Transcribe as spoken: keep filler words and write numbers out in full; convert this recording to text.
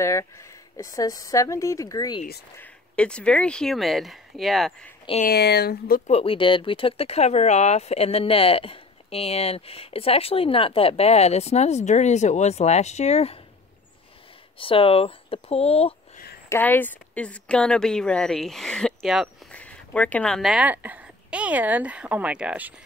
There. It says seventy degrees. It's very humid. Yeah. And look what we did. We took the cover off and the net, and it's actually not that bad. It's not as dirty as it was last year. So the pool, guys, is gonna be ready. Yep. Working on that. And, oh my gosh.